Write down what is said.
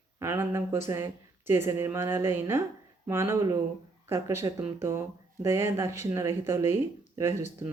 ఆనందం కోసం చేసే నిర్మాణాలే అయినా మానవులు కర్కశత్వంతో దయాదాక్షిణ్య రహితులై వ్యవహరిస్తున్నారు.